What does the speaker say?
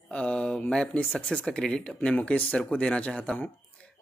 मैं अपनी सक्सेस का क्रेडिट अपने मुकेश सर को देना चाहता हूँ।